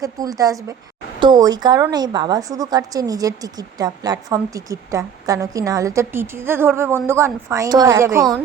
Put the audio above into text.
তুলতে আসবে। তো ওই কারণেই বাবা শুধু কাটছে নিজের টিকিটটা, প্ল্যাটফর্ম টিকিটটা, কেন কি নাহলে তো টিটিতে ধরবে বন্ধুগণ, ফাইন হয়ে যাবে। এখন।